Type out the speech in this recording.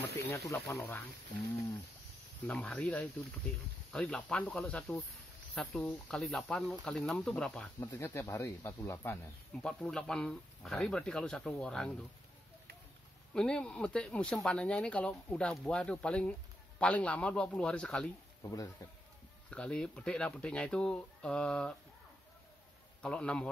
Metiknya tuh 8 orang. 6 hari lah itu dipetik. Kali 8 tuh kalau satu kali 8 kali 6 tuh berapa? Metiknya tiap hari 48 ya? 48 hari berarti kalau satu orang tuh. Ini metik musim panennya ini kalau udah buah tuh paling paling lama 20 hari sekali. 20 hari sekali. Sekali petik dah, petiknya itu kalau 6.